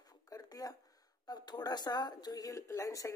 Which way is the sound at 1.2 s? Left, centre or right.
Left.